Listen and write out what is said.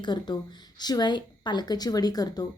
करतो, शिवाय पालकाची वडी करतो.